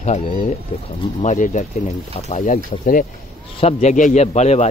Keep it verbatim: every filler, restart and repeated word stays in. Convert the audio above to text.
अरे देखो, मरे डर के नहीं उठा पाया ससुरे। सब जगह ये बड़े वाले।